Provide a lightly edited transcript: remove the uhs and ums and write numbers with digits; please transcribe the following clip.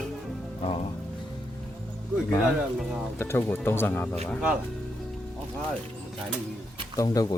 အော် ကိုကြရမငါ တစ်ထုပ်ကို35ဘတ်ပါ။ ဟာလားဟောငါတယ်မတိုင်းဘူး။ သုံးထုပ်ကို